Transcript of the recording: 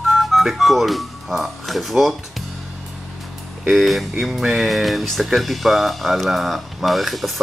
בכל החברות. אם נסתכל טיפה על המערכת.